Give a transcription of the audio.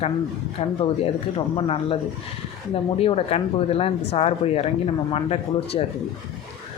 கண் பகுதி அதுக்கு ரொம்ப நல்லது. இந்த முடியோட கண் பகுதியெல்லாம் இந்த சாறு போய் இறங்கி நம்ம மண்டை குளிர்ச்சியாக்குது.